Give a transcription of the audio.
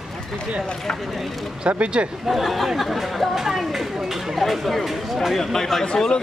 Sir पीछे। Solo.